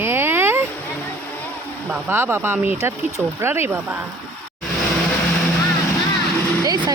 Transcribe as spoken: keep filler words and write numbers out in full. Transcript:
হ্যাঁ বাবা বাবা, মেয়েটার কি চোপড়া রে বাবা। এই।